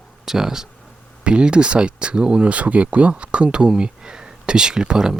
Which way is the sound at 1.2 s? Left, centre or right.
Centre.